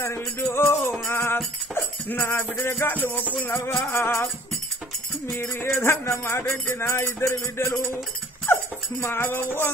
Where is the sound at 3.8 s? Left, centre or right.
Left.